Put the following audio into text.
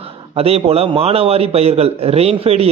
அதே போல் மானாவாரி பயிர்கள் ரெயின்ஃபெட்.